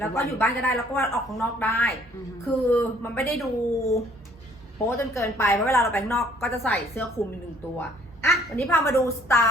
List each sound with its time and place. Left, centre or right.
0.0 s a woman's voice: centre